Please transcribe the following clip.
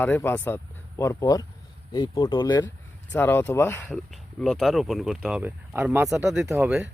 5.5 হাত পরপর এই পটলের চারা অথবা লতা রোপণ করতে হবে। আর মাচাটা দিতে হবে।